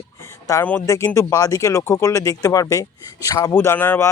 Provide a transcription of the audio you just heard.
তার মধ্যে কিন্তু বাঁদিকে লক্ষ্য করলে দেখতে পারবে সাবুদানার বা।